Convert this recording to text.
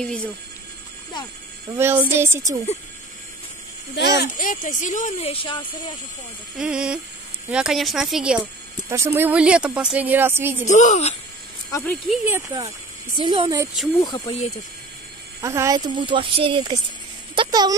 Видел. Да. ВЛ-10У. Да, это зеленые сейчас реже ходят. Угу. Я, конечно, офигел. Потому что мы его летом последний раз видели. Да! А прикинь, это зеленая чмуха поедет. Ага, это будет вообще редкость. Так-то.